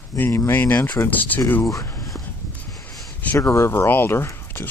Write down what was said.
The main entrance to Sugar River Alder, which is